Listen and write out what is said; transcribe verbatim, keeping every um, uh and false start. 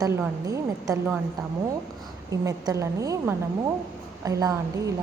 మెత్తళ్ళు అండి, మెత్తళ్ళు అంటాము. ఈ మెత్తళ్ళని మనము ఇలా అండి ఇలా.